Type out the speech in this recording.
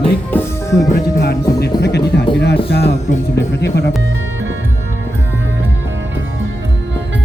เล็กถ้วยพระราชทานสมเด็จพระกนิษฐาธิราชเจ้ากรมสมเด็จพระเทพรัตน